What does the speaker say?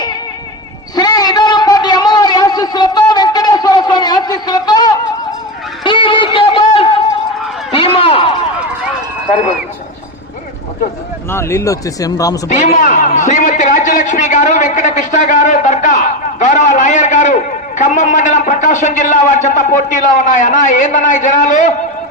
శ్రీ నిదానంపాటి అమ్మవారి ఆశీస్సులతో, వెంకటేశ్వర స్వామి ఆశీస్సులతో టీవీ కేబుల్స్ ధీమా నా నీళ్ళు వచ్చేసి ఎం రామసుబ్బారెడ్డి. ధీమా శ్రీమతి రాజ్యలక్ష్మి గారు, వెంకట కృష్ణ గారు, దర్గా గౌరవ లాయర్ గారు, ఖమ్మం మండలం, ప్రకాశం జిల్లా వారి జత పోటీలో ఉన్నాయన్నా. ఏందన్నా ఈ జనాలు?